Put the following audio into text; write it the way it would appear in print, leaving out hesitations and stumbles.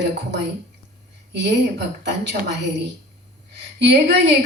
रखुमाई, ये भक्तांच्या माहेरी, ये ग ये.